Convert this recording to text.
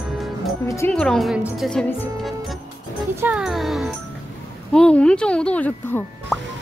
여기 친구랑 오면 진짜 재밌을 것 같아. 이차. 오, 엄청 어두워졌다.